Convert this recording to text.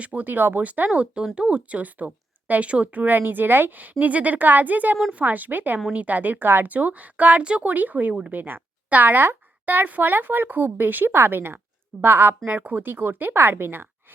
বৃহস্পতির অবস্থান অত্যন্ত উচ্চস্থ। তাই শত্রুরা নিজেরাই নিজেদের কাজে যেমন ফাঁসবে, তেমনই তাদের কার্য কার্যকরী হয়ে উঠবে না। তারা তার ফলাফল খুব বেশি পাবে না বা আপনার ক্ষতি করতে পারবে না।